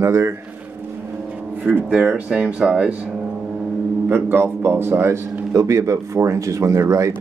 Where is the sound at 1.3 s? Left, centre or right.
Right.